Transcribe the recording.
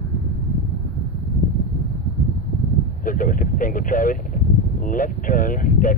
Saratoga 6 Tango Charlie, left turn, taxi.